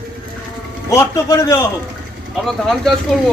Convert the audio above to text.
গর্ত করে দেওয়া হোক। আমরা ধান চাষ করবো।